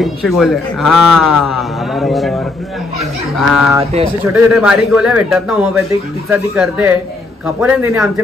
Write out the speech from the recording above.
चे गोले. हा, बरोबर. हा, ते असे छोटे छोटे बारीक गोल्या भेटतात ना होमिओपॅथिक, तिचा ती करते. खपवल्या त्यांनी आमचे.